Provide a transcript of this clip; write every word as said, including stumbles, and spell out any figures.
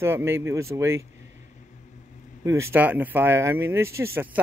Thought maybe it was the way we were starting the fire. I mean, it's just a